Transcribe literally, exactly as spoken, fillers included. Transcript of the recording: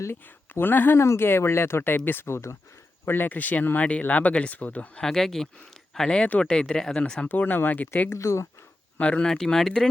ಪುನಃ ನಮಗೆ ಒಳ್ಳೆಯ ತೋಟ ಎಬ್ಬಿಸ್ಬೋದು, ಒಳ್ಳೆಯ ಕೃಷಿಯನ್ನು ಮಾಡಿ ಲಾಭ ಗಳಿಸ್ಬೋದು. ಹಾಗಾಗಿ ಹಳೆಯ ತೋಟ ಇದ್ದರೆ ಅದನ್ನು ಸಂಪೂರ್ಣವಾಗಿ ತೆಗೆದು ಮರುನಾಟಿ ಮಾಡಿದರೆ.